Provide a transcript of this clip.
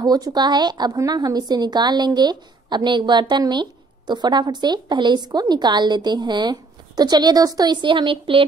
हो चुका है। अब हम इसे निकाल लेंगे अपने एक बर्तन में। तो फटाफट से पहले इसको निकाल लेते हैं। तो चलिए दोस्तों, इसे हम एक प्लेट।